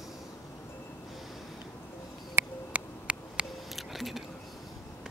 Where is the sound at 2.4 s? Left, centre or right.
Right.